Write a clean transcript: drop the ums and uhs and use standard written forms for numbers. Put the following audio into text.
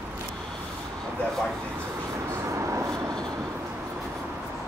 Of that bike thing, so.